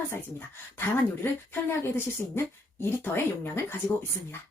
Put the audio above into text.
사이즈입니다. 다양한 요리를 편리하게 드실 수 있는 2리터의 용량을 가지고 있습니다.